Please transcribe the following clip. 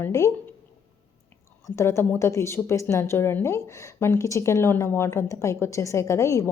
అండి. తర్వాత మూత తీసి చూపిస్తున్నాను చూడండి. మనకి చికెన్లో ఉన్న వాటర్ అంతా పైకి వచ్చేసాయి కదా. ఈ